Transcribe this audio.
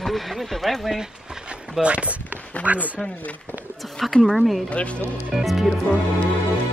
You went the right way, but what? It's a fucking mermaid. It's beautiful.